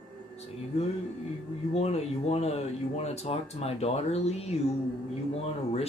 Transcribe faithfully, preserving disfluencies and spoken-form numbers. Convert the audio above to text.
So you go, you, you wanna, you wanna, you wanna talk to my daughter, Lee? You, you wanna risk